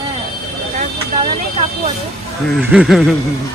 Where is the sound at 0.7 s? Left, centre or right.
Right.